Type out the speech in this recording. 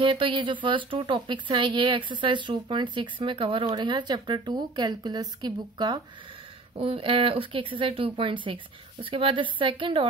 तो ये जो first two topics हैं ये एक्सरसाइज 2.6 में कवर हो रहे हैं, चैप्टर 2 कैलकुलस की बुक का, उसकी एक्सरसाइज 2.6। उसके बाद सेकंड।